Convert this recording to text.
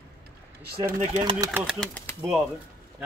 İşlerimdeki en büyük kostüm bu abi.